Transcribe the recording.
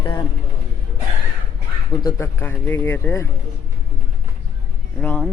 Burada da kahve yeri. Lounge.